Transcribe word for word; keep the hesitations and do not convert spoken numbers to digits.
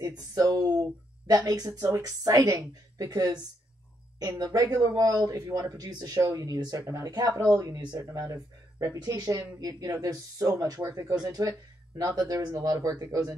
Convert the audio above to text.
It's so, that makes it so exciting, because in the regular world, if you want to produce a show, you need a certain amount of capital, you need a certain amount of reputation, you, you know, there's so much work that goes into it. Not that there isn't a lot of work that goes into